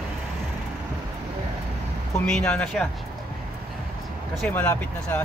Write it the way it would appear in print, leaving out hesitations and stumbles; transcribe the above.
Humina na siya. Kasi malapit na sa